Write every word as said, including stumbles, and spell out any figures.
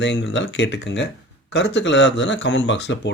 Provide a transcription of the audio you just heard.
இருந்தாலும் கேட்டுக்கோங்க. கருத்துக்கள் ஏதாவது இருந்ததுன்னா கமெண்ட் பாக்ஸில் போட்டு.